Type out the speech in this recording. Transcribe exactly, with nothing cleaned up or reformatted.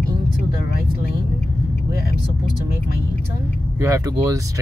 Into the right lane where I'm supposed to make my U-turn. You have to go straight.